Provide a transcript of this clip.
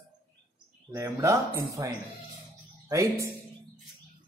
Lambda infinite, right?